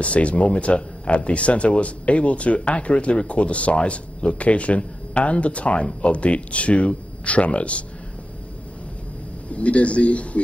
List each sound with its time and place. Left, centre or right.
0.0 s speech: left
9.5 s speech: left